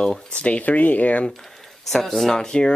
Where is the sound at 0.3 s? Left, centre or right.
Left.